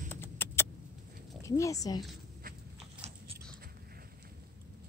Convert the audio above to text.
Come here, sir.